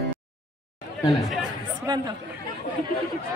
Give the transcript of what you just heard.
Sukanto.